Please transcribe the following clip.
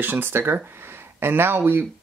Sticker. And now we